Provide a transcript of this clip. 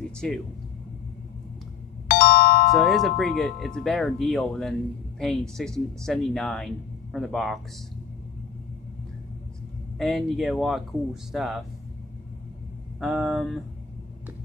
2. So it is a pretty good, it's a better deal than paying 60, 79 for the box. And you get a lot of cool stuff.